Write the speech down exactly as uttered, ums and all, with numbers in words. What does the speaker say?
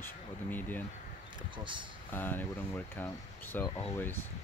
Or the median, Of course. And it wouldn't work out. So always.